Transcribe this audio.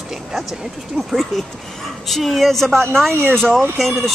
That's an interesting breed. She is about 9 years old, came to the